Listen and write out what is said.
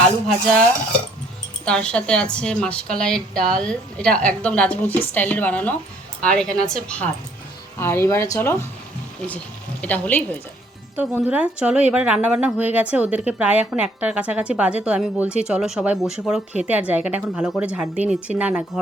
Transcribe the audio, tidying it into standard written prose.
আলু ভাজা, তার সাথে আছে মাসকালাইয়ের ডাল, এটা একদম রাজবংশী স্টাইলের বানানো। আর এখানে আছে ভাত। আর এবারে চলো, এই যে এটা হলেই হয়ে যায়। তো বন্ধুরা চলো, এবারে রান্নাবান্না হয়ে গেছে, ওদেরকে প্রায় এখন 1টার কাছাকাছি বাজে। তো আমি বলছি চলো সবাই বসে পড়ো খেতে। আর জায়গাটা এখন ভালো করে ঝাড় দিয়ে নিচ্ছি। না না, ঘর।